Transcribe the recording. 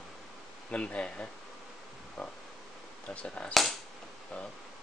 ngân hà ha. Đó. Ta sẽ thả xuống. Đó.